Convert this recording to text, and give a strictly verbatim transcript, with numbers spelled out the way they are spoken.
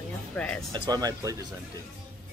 Fresh. That's why my plate is empty.